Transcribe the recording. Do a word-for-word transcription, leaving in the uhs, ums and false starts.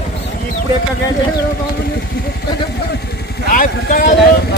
ఇప్పుడు ఎక్కడికైతే కుక్క కాదు.